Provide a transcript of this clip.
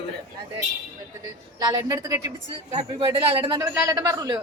അതെ, ബർത്ത്ഡേ ലാലേട്ടന്റെ അടുത്ത് കെട്ടിപ്പിടിച്ച് ഹാപ്പി ബർത്ത്ഡേ ലാലേട്ടൻ തന്നെ. ലാലേട്ടൻ പറഞ്ഞല്ലോ.